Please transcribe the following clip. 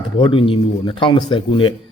သဘောတူညီမှုကို2020ခုနှစ်။